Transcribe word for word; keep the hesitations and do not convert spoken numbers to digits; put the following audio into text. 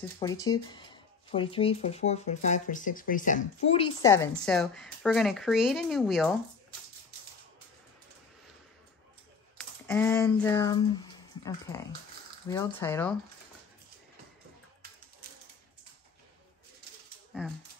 forty-two, forty-three, forty-four, forty-five, forty-six, forty-seven. forty-seven. So we're gonna create a new wheel. And, um, okay, wheel title. Oh.